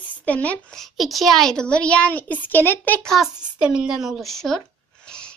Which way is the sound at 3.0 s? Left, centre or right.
Centre.